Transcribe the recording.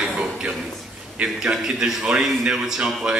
Կողք կեղնի եւ կեանքի դժուարին նեղութեան պահերուն։